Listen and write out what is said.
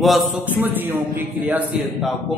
वह सूक्ष्म जीवों की क्रियाशीलता को।